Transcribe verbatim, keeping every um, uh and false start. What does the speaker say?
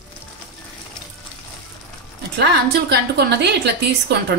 ఇట్లా అంచులు కంటుకున్నది ఇట్లా తీసుకుంటున్నాను.